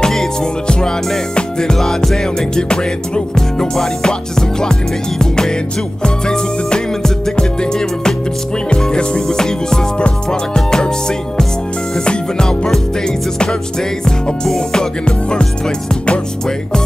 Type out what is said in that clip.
Kids wanna try now, then lie down and get ran through. Nobody watches them clocking the evil man do. Faced with the demons addicted to hearing victims screaming. Guess we was evil since birth, product of cursed semens. Cause even our birthdays is cursed days. A born thug in the first place, the worst way.